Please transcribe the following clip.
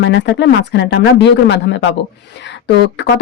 Minus থাকলে মাঝখানেটা আমরা বিয়োগের মাধ্যমে পাবো। তো কত?